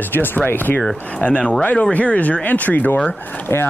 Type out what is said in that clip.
Just right here. And then right over here is your entry door.